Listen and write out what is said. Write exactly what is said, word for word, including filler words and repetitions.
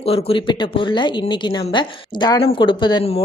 ஒரு குறிப்பிட்ட பொருளை இன்னைக்கு நம்ம தானம் கொடுப்பதன் மூலம்.